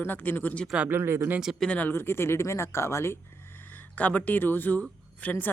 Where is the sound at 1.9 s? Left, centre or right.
Left.